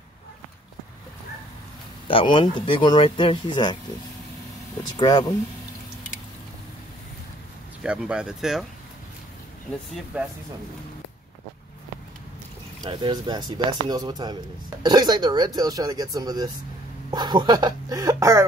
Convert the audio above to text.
That one, the big one right there, he's active. Let's grab him. Let's grab him by the tail. And let's see if Bassie's hungry. All right, there's Bassie. Bassie knows what time it is. It looks like the red tail's trying to get some of this. All right.